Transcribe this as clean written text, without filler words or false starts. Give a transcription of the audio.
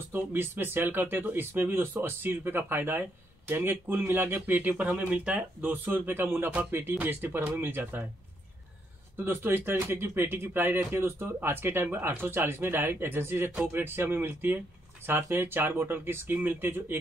दोस्तों 20 में सेल करते हैं तो इसमें भी दोस्तों 80 रुपये का फायदा है, यानी कि कुल मिला के पेटी पर हमें मिलता है 200 रुपये का मुनाफा पेटी बेचने पर हमें मिल जाता है। तो दोस्तों इस तरीके की पेटी की प्राइस रहती है दोस्तों आज के टाइम पर 840 में डायरेक्ट एजेंसी से थोक रेट से हमें मिलती है। साथ में 4 बोतल की स्कीम मिलती है जो।